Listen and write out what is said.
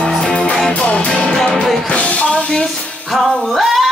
People, public on this call.